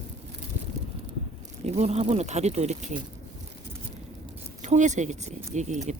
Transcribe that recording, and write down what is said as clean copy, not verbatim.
이번 화분은 다리도 이렇게 통해서 이게.